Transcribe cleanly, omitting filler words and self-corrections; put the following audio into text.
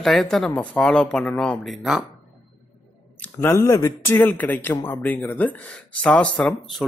டயத்தை நம்ம ஃபாலோ பண்ணணும் அப்படின்னா நல்ல வெற்றிகள் கிடைக்கும் அப்படிங்கிறது சாஸ்திரம்.